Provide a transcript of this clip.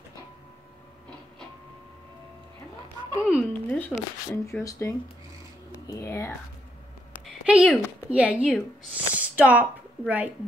This looks interesting. Yeah. Hey, you! Yeah, you. Stop right